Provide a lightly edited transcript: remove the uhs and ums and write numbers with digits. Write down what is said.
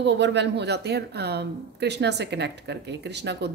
Overwhelm हो जाते हैं कृष्णा से कनेक्ट करके, कृष्णा को।